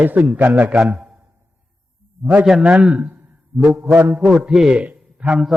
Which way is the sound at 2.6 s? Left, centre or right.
Right.